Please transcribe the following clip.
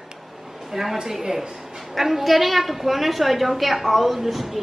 And I'm going to take eggs. I'm getting at the corner so I don't get all of the steam.